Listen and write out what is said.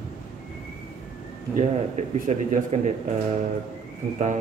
Ya, bisa dijelaskan deh tentang